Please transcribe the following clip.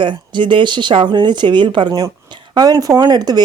ജിതേഷ് ഷാഹുലിന് ചെവിയിൽ പറഞ്ഞു. അവൻ ഫോൺ എടുത്ത്.